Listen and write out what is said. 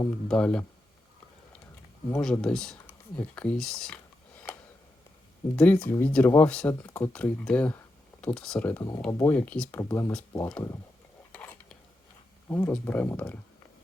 Далі. Може, десь якийсь дріт відірвався, котрий йде тут всередину, або якісь проблеми з платою. Ну, розбираємо далі.